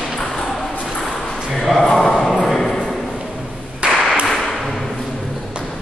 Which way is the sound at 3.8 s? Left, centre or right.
Right.